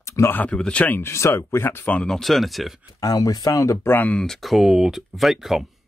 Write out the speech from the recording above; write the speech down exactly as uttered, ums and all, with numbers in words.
Not happy with the change. So we had to find an alternative, and we found a brand called Vapecom.